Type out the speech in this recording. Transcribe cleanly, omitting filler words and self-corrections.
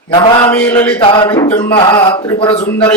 నమామి లలితా నిత్యం మహాత్రిపుర సుందరి.